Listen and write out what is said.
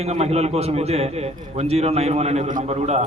మహిళల కోసం అయితే 1091 అనే ఒక నంబర్ కూడా.